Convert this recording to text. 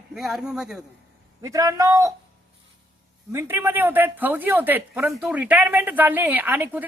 मी आर्मीमध्ये होतो. मित्रांनो, मिलिटरीमध्ये होते, फौजी होते, परंतु रिटायरमेंट झाली आणि कुठे.